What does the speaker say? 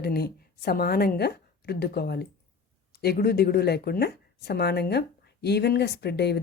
సమానంగా రుద్దుకోవాలి. ఎగుడు దిగుడు లేకుండా సమానంగా ఈవెన్గా స్ప్రెడ్ అయ్యే.